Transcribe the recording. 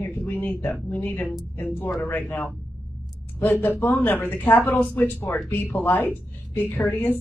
Here because we need them. We need them in Florida right now. But the phone number, the Capitol switchboard, be polite, be courteous.